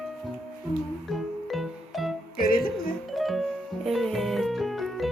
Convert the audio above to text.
Görelim mi? Evet.